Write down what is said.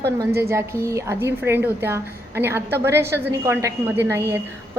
पण म्हणजे ज्या की आधी फ्रेंड होत्या आणि आत्ता बऱ्याचशा जणी कॉन्टॅक्टमध्ये नाही आहेत.